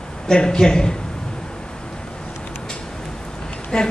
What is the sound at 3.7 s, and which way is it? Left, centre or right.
Speech, centre.